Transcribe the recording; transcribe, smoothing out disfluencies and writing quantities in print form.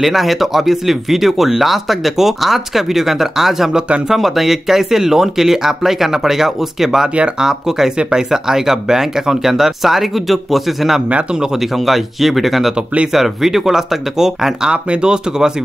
लेना है तो ऑब्वियसली वीडियो को लास्ट तक देखो। आज का वीडियो के अंदर आज हम लोग कंफर्म बताएंगे कैसे लोन के लिए अप्लाई करना पड़ेगा, उसके बाद यार आपको कैसे पैसा आएगा बैंक अकाउंट के अंदर, सारी कुछ जो प्रोसेस है ना मैं तुम लोग को दिखाऊंगा ये वीडियो के अंदर। तो प्लीज यार वीडियो को लास्ट तक देखो एंड आपने दोस्तों के पास।